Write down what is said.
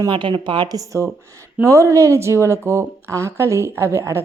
మాటను పాటిస్తూ నోరు లేని జీవులకు ఆకలి అవి.